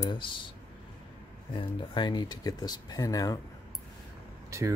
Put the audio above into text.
This, and I need to get this pin out to